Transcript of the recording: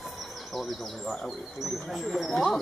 I want they don't like that out your fingers.